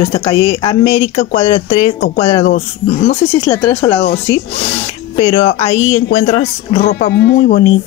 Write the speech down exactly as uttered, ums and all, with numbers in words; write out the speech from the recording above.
Esta calle América, cuadra tres o cuadra dos. No sé si es la tres o la dos, ¿sí? Pero ahí encuentras ropa muy bonita.